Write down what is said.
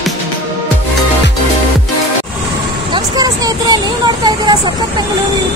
ನಮಸ್ಕಾರ ಸ್ನೇಹಿತರೆ, ನೀವು ನೋಡ್ತಾ ಇದ್ದೀರಾ ಸಖತ್ ಬೆಂಗಳೂರು.